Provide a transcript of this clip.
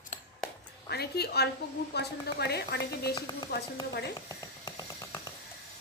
অনেকেই অল্প গুড় পছন্দ করে, অনেকে বেশি গুড় পছন্দ করে।